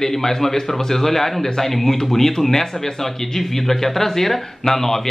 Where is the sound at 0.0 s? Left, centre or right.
Centre.